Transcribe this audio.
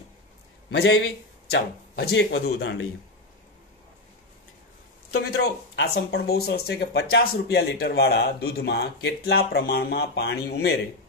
મજા આવી? ચાલો, હજી એક વધુ ઉદાહરણ લઈએ. તો મિત્રો, આ સમ પણ બહુ સરસ છે કે 50 રૂપિયા લીટરવાળા દૂધમાં કેટલા પ્રમાણમાં પાણી ઉમેરે?